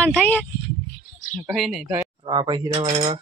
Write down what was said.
થાય. કઈ નહીં થાય. આ ભાઈ હીરાવા આવ્યા.